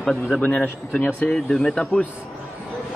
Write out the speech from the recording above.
Pas de vous abonner à la chaîne Tony RC, de mettre un pouce.